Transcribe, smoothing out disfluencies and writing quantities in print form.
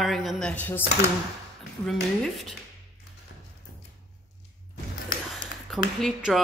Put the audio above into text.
Wiring and that has been removed. Complete dry.